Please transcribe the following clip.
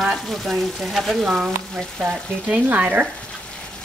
We're going to have it along with the butane lighter.